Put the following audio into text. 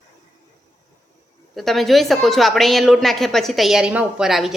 તો તમે જોઈ શકો છો, આપણે અહીંયા લોટ નાખ્યા પછી તૈયારીમાં ઉપર આવી જાય.